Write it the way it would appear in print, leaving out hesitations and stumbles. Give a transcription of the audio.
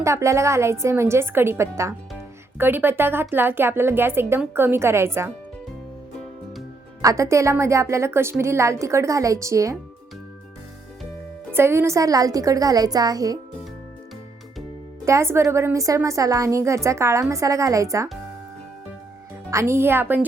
आपल्याला घालायचं आहे म्हणजेच कढीपत्ता. कढीपत्ता घातला की आपल्याला गॅस एकदम कमी करायचा. आता तेलामध्ये आपल्याला काश्मीरी लाल तिखट घालायची आहे. चवीनुसार लाल तिखट घालायचा आहे. त्याचबरोबर मिसळ मसाला आणि घरचा काळा मसाला घालायचा. आणि हे आपण